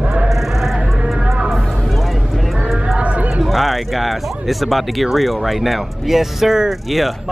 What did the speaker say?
All right, guys, it's about to get real right now. Yes, sir. Yeah.